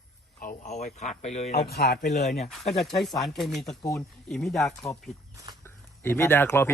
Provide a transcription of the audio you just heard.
เอาไว้ขาดไปเลย เอาขาดไปเลยเนี่ยก็จะใช้สารเคมีตระกูลอิมิดาคลอพิด อิมิดาคลอ